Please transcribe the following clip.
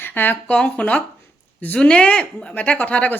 কওঁ শুনক, যোনে এটা কথা এটা কৈছে।